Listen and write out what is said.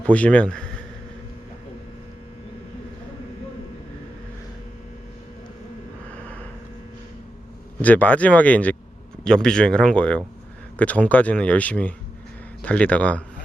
보시면 이제 마지막에 이제 연비 주행을 한 거예요. 그 전까지는 열심히 달리다가.